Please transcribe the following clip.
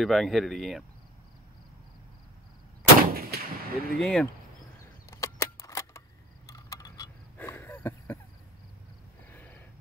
If I can hit it again. Hit it again.